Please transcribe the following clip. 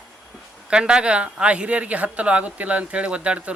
ಕಂಡಾಗ ಆ ಹಿರಿಯರಿಗೆ ಹತ್ತಲು ಆಗುತ್ತಿಲ್ಲ ಅಂಥೇಳಿ ಒದ್ದಾಡ್ತಿರು.